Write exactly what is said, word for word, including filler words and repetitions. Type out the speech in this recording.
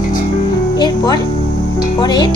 এরপর কড়াইয়ে।